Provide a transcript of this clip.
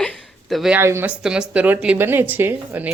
તો ભાઈ, આવી મસ્ત મસ્ત રોટલી બને છે અને.